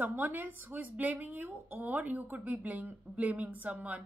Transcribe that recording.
Someone else who is blaming you, or you could be blaming someone.